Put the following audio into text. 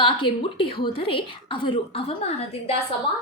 ಕಾಗೆ ಮುಟ್ಟಿ ಹೋದರೆ ಅವರು ಅವಮಾನದಿಂದ.